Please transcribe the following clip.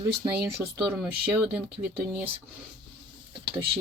Дивлюсь на іншу сторону ще один квітоніс. Тобто ще